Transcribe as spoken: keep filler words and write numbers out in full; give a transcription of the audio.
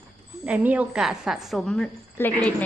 ได้มีโอกาสสะสมเล็กๆ